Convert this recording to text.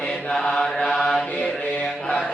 Nāḷāgiriṃ